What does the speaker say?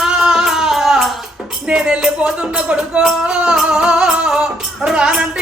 నేను వెళ్ళిపోతున్న కొడుకో, రానంటే.